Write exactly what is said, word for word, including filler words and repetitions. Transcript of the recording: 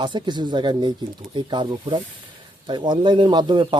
আছে, কিছু জায়গায় নেই কিন্তু এই কার্বোফুরান। তাই অনলাইনের মাধ্যমে।